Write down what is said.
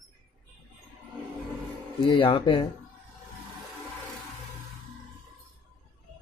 तो ये यहाँ पे है।